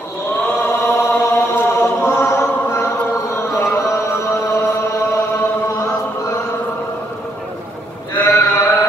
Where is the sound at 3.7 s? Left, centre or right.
Left.